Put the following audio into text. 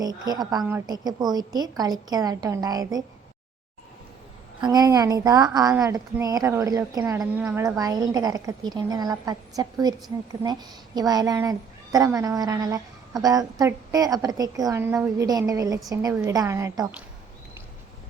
അപ്പോൾ അങ്ങോട്ടേക്ക് പോയിട്ട് കളിക്കാതാട്ടോ ഉണ്ടായത്. അങ്ങനെ ഞാനിതാ ആ നടത്ത് നേരെ റോഡിലൊക്കെ നടന്ന് നമ്മൾ വയലിന്റെ കരക്കെത്തിയിട്ടുണ്ട്. നല്ല പച്ചപ്പ് വിരിച്ച് നിൽക്കുന്ന ഈ വയലാണ്, എത്ര മനോഹരമാണല്ലേ. അപ്പോൾ തൊട്ട് അപ്പുറത്തേക്ക് കാണുന്ന വീട് എന്റെ വല്യച്ഛന്റെ വീടാണ് കേട്ടോ.